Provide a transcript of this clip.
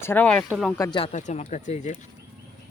এছাড়াও আরেকটা লঙ্কার জাত আছে আমার কাছে, এই যে।